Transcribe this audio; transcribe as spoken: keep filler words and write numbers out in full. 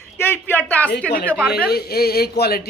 এই পেয়ারটা আজকে নিতে পারবেন। এই এই কোয়ালিটি।